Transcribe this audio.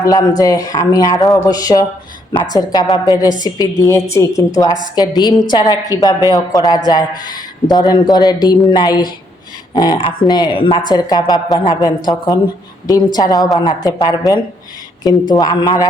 ভাবলাম যে আমি আরও অবশ্য মাছের কাবাবের রেসিপি দিয়েছি, কিন্তু আজকে ডিম ছাড়া কীভাবে করা যায়। ধরেন ঘরে ডিম নাই, আপনি মাছের কাবাব বানাবেন, তখন ডিম ছাড়াও বানাতে পারবেন। কিন্তু আমার